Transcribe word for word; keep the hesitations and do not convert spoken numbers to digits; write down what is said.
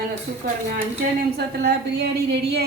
சூப்பருங்க. அஞ்சே நிமிஷத்தில் பிரியாணி ரெடி.